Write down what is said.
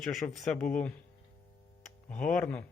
Щоб все було гарно.